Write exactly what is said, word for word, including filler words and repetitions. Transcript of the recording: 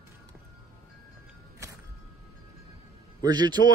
Where's your toy?